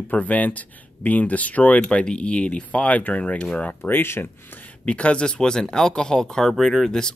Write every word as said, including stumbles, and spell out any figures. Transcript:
Prevent being destroyed by the E eighty-five during regular operation. Because this was an alcohol carburetor, this